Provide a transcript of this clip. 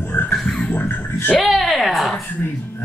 Work, B-127. Yeah! Actually,